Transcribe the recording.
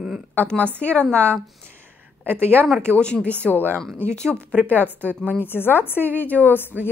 Атмосфера на этой ярмарке очень веселая. YouTube препятствует монетизации видео.